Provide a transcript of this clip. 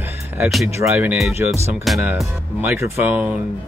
Actually driving age, you'll have some kind of microphone.